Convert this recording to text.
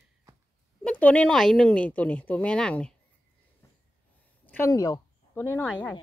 มันตัวน้อยๆ หนึ่งนี่ ตัวนี้ ตัวแม่นางนี่ ครึ่งเดียว ตัวน้อยๆ ใหญ่